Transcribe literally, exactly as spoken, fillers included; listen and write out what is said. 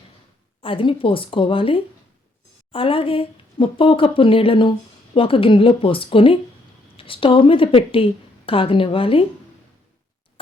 అదిమి పోసుకోవాలి. అలాగే ముప్పావు కప్పు నీళ్లను ఒక గిన్నెలో పోసుకొని స్టవ్ మీద పెట్టి కాగనివ్వాలి.